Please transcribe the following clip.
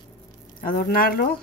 Adornarlo.